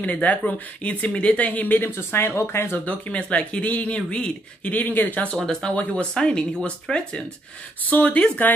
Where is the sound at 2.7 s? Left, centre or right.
Left.